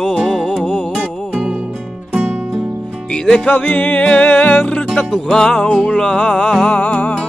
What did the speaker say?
Y deja abierta tu jaula.